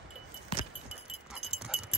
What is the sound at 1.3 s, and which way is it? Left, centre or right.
Sheep, centre.